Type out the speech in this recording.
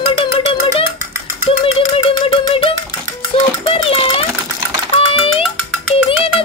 டும் டும் டும் டும் டும் டும் டும் டும். சூப்பர்ல. ஐ, இது என்ன?